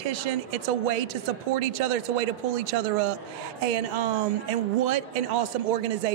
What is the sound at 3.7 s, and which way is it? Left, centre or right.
Speech, right.